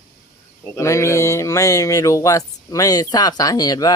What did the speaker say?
ผมก็เลย ไม่มีไม่รู้ว่าไม่ทราบสาเหตุว่า